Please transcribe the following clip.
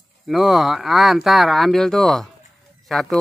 Nuh, ntar ambil tuh. Satu.